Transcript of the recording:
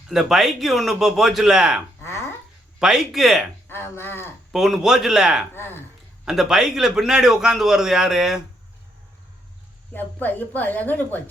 இந்த பைக்கு ஒன்று இப்போ போச்சுல? ஆ. பைக்கு. ஆமாம். இப்போ ஒன்று போச்சுல? ஆ. அந்த பைக்கில் பின்னாடி உட்காந்து போகிறது யாரு? எப்போ இப்போ எங்கிட்டு போச்சு?